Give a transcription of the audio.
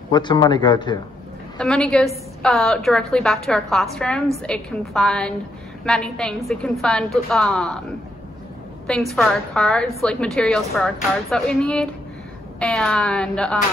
What's the money go to? The money goes directly back to our classrooms. It can fund many things. It can fund things for our cards, like materials for our cards that we need, and